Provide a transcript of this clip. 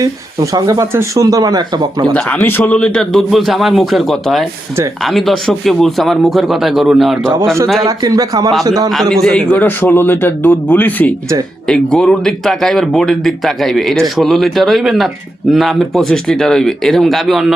এবং সঙ্গে পাচ্ছেন সুন্দর মানে একটা বকনা বাচ্চা। কিন্তু আমি 16 লিটার দুধ বলছি আমার মুখের কথায়, আমি দর্শককে বলছি আমার মুখের কথায় গরু নেওয়ার দরকার নাই। অবশ্যই যারা কিনবে খামার এসে দহন করে বুঝে আমি যে এই নেবে। গরু 16 লিটার দুধ বলেছি, এই গরুর দিক তাকাইবে আর বোর্ডের দিক তাকাইবে, এটা 16 লিটার হইবে না না আমি 25 লিটার হইবে, এরকম গাবি অন্য।